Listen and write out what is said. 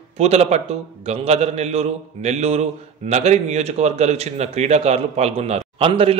పూతలపట్టు, గంగాధర నెల్లూరు, నెల్లూరు నగరి నియోజకవర్గాలకు చెందిన క్రీడాకారులు పాల్గొన్నారు. అందరిలో.